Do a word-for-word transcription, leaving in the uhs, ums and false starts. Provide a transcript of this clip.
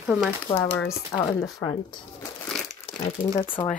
Put my flowers out in the front. I think that's all I